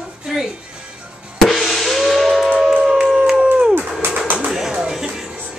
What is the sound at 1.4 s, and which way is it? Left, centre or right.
Drum, centre.